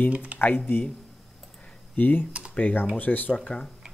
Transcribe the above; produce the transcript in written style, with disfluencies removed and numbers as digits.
int id y pegamos esto acá.